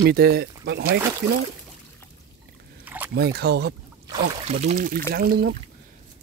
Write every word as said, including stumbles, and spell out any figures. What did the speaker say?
มีแต่บักหอยครับพี่น้อง ไม่เข้าครับเอามาดูอีกหลังหนึ่งครับ